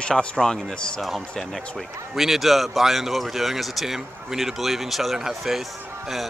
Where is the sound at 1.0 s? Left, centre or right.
Centre.